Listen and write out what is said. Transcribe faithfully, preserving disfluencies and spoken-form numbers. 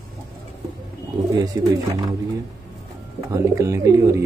वो भी ऐसी पोजीशन हो रही है बाहर निकलने के लिए। और ये।